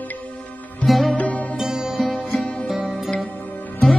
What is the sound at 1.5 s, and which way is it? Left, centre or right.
Music, centre.